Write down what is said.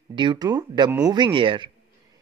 Due to the moving air.